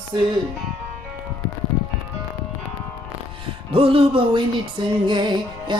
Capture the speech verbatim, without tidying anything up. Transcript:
Buluba wenditenge.